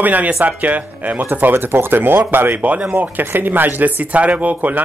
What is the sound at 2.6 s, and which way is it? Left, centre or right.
Speech, right.